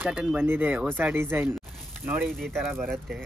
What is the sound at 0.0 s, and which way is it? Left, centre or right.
Speech, centre.